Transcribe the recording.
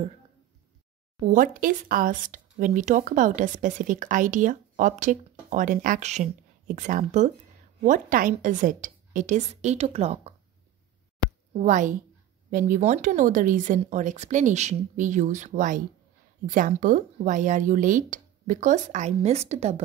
What is asked when we talk about a specific idea, object or an action. Example, what time is it? It is 8 o'clock. Why? When we want to know the reason or explanation, we use why. Example, why are you late? Because I missed the bus.